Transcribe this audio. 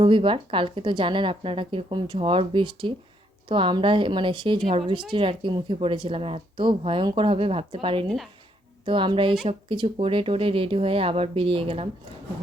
রবিবার, কালকে তো জানেন আপনারা কীরকম ঝড় বৃষ্টি, তো আমরা মানে সেই ঝড় বৃষ্টির আর কি মুখে পড়েছিলাম, এত ভয়ঙ্কর হবে ভাবতে পারিনি। তো আমরা এইসব কিছু করে টোরে রেডি হয়ে আবার বেরিয়ে গেলাম।